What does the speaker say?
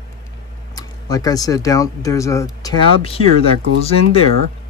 Like I said, down there's a tab here that goes in there.